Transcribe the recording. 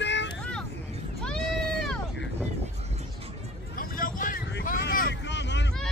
Coming your way.